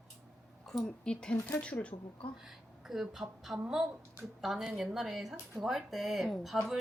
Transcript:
그럼 이 덴탈츄를 줘볼까? 그 나는 옛날에 그거 할 때 밥을.